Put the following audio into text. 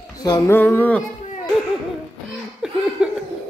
So, no, no, no.